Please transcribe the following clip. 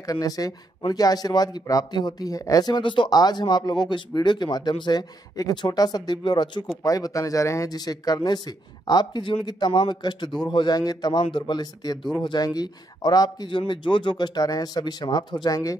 करने से उनके आशीर्वाद की प्राप्ति होती है। ऐसे में दोस्तों आज हम आप लोगों को इस वीडियो के माध्यम से एक छोटा सा दिव्य और अचूक उपाय बताने जा रहे हैं, जिसे करने से आपके जीवन के तमाम कष्ट दूर हो जाएंगे, तमाम दुर्बल स्थितियां दूर हो जाएंगी और आपके जीवन में जो जो कष्ट आ रहे हैं सभी समाप्त हो जाएंगे।